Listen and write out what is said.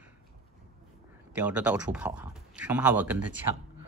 叼着到处跑哈，生怕我跟他抢。